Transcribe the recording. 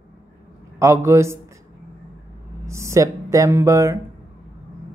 August, September.